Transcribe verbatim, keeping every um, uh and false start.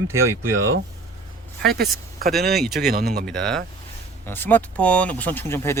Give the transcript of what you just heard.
되어 있고요. 하이패스 카드는 이쪽에 넣는 겁니다. 어, 스마트폰 무선 충전 패드.